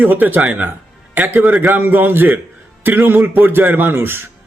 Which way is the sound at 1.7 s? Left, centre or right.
Right.